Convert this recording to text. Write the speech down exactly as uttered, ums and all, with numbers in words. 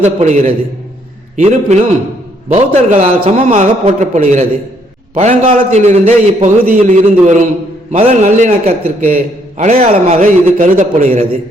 கருதப்படுகிறது. இருப்பினும் பௌத்தர்களால் சமமாக போற்றப்படுகிறது. பழங்காலத்திலிருந்தே இப்பகுதியில் இருந்து வரும் மத நல்லிணக்கத்திற்கு அடையாளமாக இது கருதப்படுகிறது.